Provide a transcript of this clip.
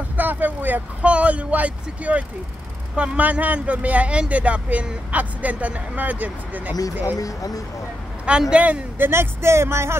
Off everywhere, call white security. Come manhandle me. I ended up in accident and emergency the next day. And then the next day, my husband.